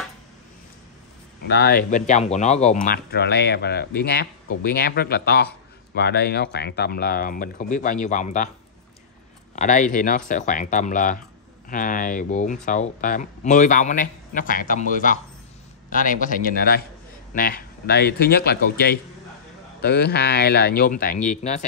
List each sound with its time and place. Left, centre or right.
1.5 s speech: left
9.6 s speech: left